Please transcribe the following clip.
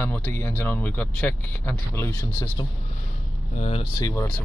And with the engine on, we've got check antipollution system. Let's see what else.